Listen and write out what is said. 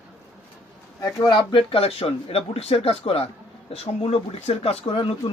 একেবারে update collection. এটা বুটিক্সের কাজ করা, সম্পূর্ণ বুটিক্সের কাজ করা, নতুন।